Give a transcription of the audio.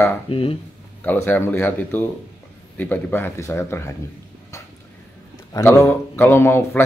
Kalau saya melihat itu tiba-tiba hati saya terhanyut. Kalau mau flash.